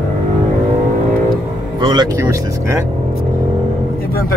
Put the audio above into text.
Był lekki uślizg, nie? Nie byłem.